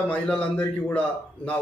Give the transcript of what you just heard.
మహిళలందరికీ కూడా నా.